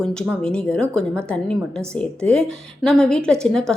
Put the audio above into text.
கொஞ்சமாக வினிகரும் கொஞ்சமாக தண்ணி மட்டும் சேர்த்து நம்ம வீட்டில் சின்ன